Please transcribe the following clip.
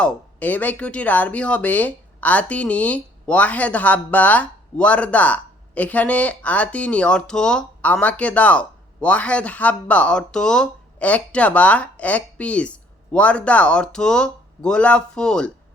এই বাক্যটির আরবি হবে আতিনি ওয়াহেদ হাব্বা ওয়ারদা। এখানে আতিনি অর্থ আমাকে দাও, ওয়াহেদ হাব্বা অর্থ একটা বা এক পিস, ওয়ারদা অর্থ গোলাপ ফুল।